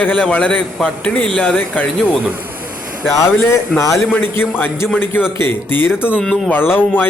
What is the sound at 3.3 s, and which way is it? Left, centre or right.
A man's voice, left.